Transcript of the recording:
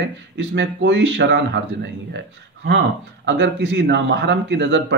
इसमें कोई शरान हर्ज नहीं है। हाँ, अगर किसी नामहरम की नज़र।